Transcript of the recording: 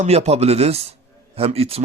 Yapabiliriz. Hem itmam.